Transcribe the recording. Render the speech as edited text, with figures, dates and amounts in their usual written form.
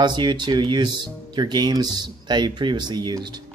Allows you to use your games that you previously used.